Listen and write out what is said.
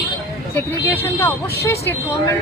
সেগ্রিগেশনটা অবশ্যই state government.